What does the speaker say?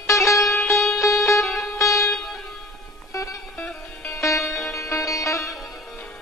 (no speech)